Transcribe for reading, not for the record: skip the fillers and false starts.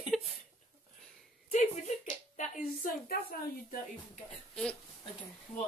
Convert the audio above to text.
David, look at that is so. That's how you don't even get. Okay, what?